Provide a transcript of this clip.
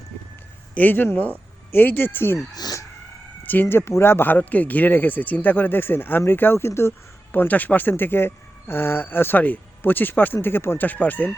এই জন্য এই যে চীন যে পুরা ভারতকে ঘিরে রেখেছে, চিন্তা করে দেখছেন, আমেরিকাও কিন্তু 50% থেকে, সরি, 25% থেকে 50%।